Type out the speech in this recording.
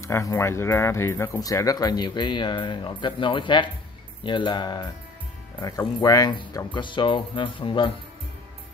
Ngoài ra thì nó cũng sẽ rất là nhiều cái ngõ kết nối khác như là cổng quang, cổng coaxial, vân vân.